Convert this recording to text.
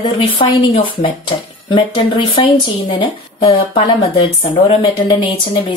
Refining of metal. Metal refine ചെയ്യുന്നതിന് പല methods ഉണ്ട്. ഓരോ മെറ്റലിന്റെ നേച്ചറിനെ ബേസ്.